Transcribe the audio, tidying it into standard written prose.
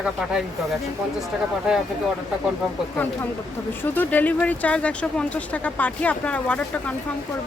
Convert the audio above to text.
টাকা পাঠিয়ে দিতে হবে, 150 টাকা পাঠায় আপনাকে অর্ডারটা কনফার্ম করতে হবে। কনফার্ম করতে হবে। শুধু ডেলিভারি চার্জ 150 টাকা পাঠিয়ে আপনারা অর্ডারটা কনফার্ম করবেন।